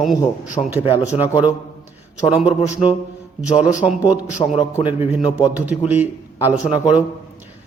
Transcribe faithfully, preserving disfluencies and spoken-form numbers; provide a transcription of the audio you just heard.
সমূহ সংক্ষেপে আলোচনা করো। ছ নম্বর প্রশ্ন, জলসম্পদ সংরক্ষণের বিভিন্ন পদ্ধতিগুলি আলোচনা করো।